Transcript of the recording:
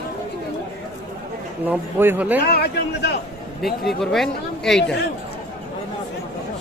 90 হলে বিক্রি করবেন এইটা।